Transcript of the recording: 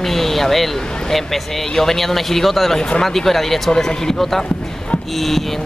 Y a ver, empecé, yo venía de una chirigota de los informáticos, era director de esa chirigota y